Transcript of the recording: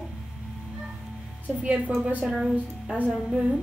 So if we had Phobos as our moon,